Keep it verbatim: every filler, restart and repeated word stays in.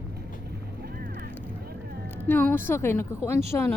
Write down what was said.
No, usa kay nagkakuan siya na.